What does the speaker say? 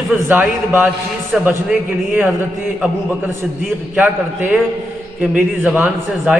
ज़ायद बातचीत से बचने के लिए हज़रत अबू बकर सिद्दीक़ क्या करते कि मेरी ज़बान से ज़ायद।